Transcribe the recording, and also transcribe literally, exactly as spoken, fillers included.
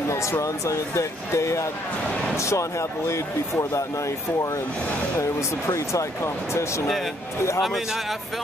Those runs, I mean, they, they had Sean had the lead before that ninety-four, and, and it was a pretty tight competition. Yeah, I mean, how much I, I felt.